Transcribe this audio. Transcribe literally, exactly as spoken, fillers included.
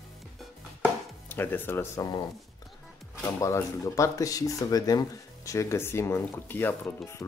Haideți să lăsăm ambalajul deoparte și să vedem ce găsim în cutia produsului.